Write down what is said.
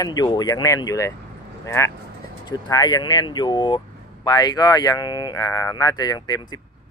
นอยู่ยังแน่นอยู่เลยนะฮะ ชุดท้ายยังแน่นอยู่ใบก็ยัง น่าจะยังเต็ม10